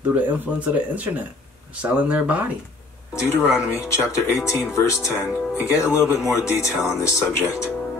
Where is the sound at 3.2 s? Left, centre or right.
Left.